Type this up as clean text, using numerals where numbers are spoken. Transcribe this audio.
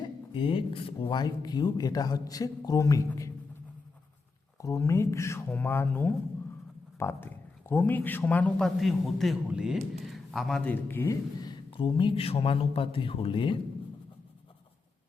X Y cube, এটা হচ্ছে ক্রমিক সমানুপাতি। ক্রমিক সমানুপাতি হতে হলে আমাদেরকে ক্রমিক সমানুপাতি হলে।